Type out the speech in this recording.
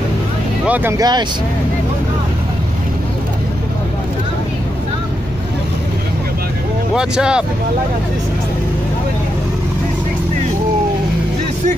Welcome, guys. What's up?